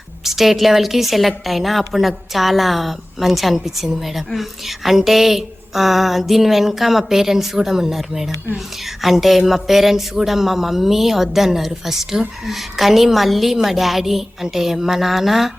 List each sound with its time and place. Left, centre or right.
0.3 s a woman's voice: centre